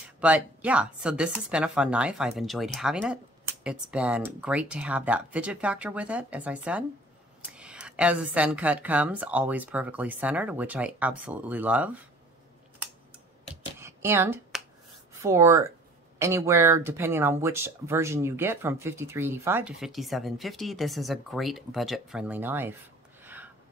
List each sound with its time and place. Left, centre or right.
0.2 s speech: centre
13.7 s a sound: centre
15.2 s speech: centre
23.2 s gasp: centre